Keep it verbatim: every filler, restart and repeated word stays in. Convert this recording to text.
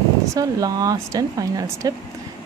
So last and final step.